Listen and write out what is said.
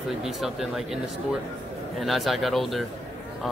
Be something like in the sport. And as I got older,